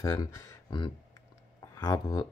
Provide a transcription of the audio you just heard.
Fan und habe